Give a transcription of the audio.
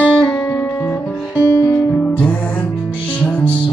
Redemption.